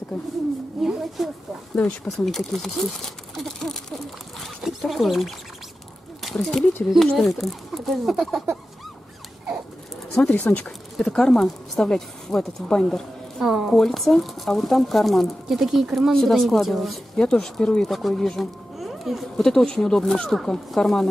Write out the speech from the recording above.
Такая. Давай еще посмотрим, какие здесь есть. Что это такое? Разделитель или что это? Смотри, Сонечка, это карман вставлять в этот, в binder. Кольца, а вот там карман. Я такие карманы сюда складывать. Я тоже впервые такой вижу. Вот это очень удобная штука, карманы.